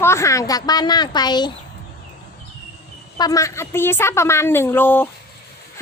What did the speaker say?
ก็ห่างจากบ้านนาคไป ประมาณตีซะประมาณ1 โล